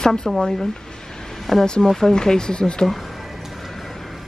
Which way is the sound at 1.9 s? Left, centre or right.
Centre.